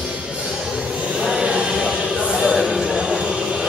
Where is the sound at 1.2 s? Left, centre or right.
Centre.